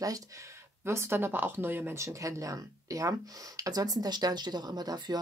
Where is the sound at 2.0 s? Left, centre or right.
Right.